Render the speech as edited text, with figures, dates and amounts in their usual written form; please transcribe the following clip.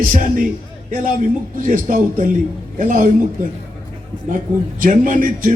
దేశాన్ని ఎలా విముక్తి చేస్తావు తల్లి, ఎలా విముక్త? నాకు జన్మనిచ్చి.